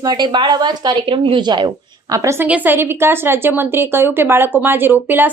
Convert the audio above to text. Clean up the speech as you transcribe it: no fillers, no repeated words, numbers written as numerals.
માટે બાળ અવાજ કાર્યક્રમ યોજાયો. આ પ્રસંગે શહેરી વિકાસ રાજ્યમંત્રીએ કહ્યું કે બાળકોમાં આજે રોપેલા